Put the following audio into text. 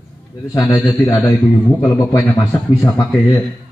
Jadi seandainya tidak ada ibu-ibu, kalau bapaknya masak bisa pakai ya.